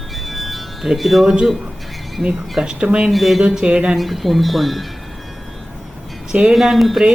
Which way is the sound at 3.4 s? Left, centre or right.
Right.